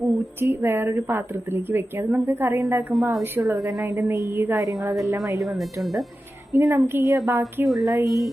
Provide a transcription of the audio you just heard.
ഊറ്റി വേറൊരു പാത്രത്തിലേക്ക് വെക്കുക. അത് നമുക്ക് കറി ഉണ്ടാക്കുമ്പോൾ ആവശ്യമുള്ളത്, കാരണം അതിന്റെ നെയ്യ് കാര്യങ്ങളതെല്ലാം അതിൽ വന്നിട്ടുണ്ട്. ഇനി നമുക്ക് ഈ ബാക്കിയുള്ള ഈ